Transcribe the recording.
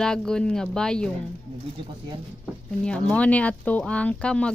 Dragon nga bayong. Video pa siyan. Unya mao ni ato ang kamag.